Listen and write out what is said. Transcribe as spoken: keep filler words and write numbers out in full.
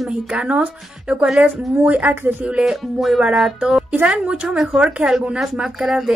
Mexicanos, lo cual es muy accesible, muy barato y saben mucho mejor que algunas máscaras de